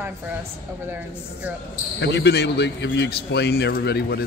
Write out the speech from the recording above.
Time for us over there in Europe. Have you been able to, have you explained to everybody what